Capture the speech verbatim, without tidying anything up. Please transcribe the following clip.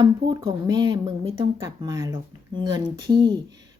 ำพูดของแม่มึงไม่ต้องกลับมาหรอกเงินที่